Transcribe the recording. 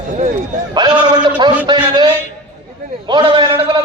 10వ రౌండ్ పూర్తయినది. 3000 అడుగుల.